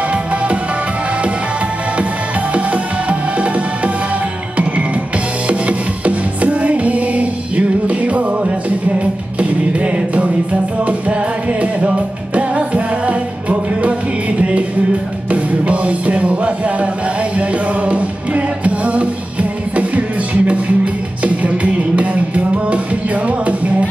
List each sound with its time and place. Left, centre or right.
2.5 s music: right
5.5 s music: right
12.4 s music: right
15.3 s music: right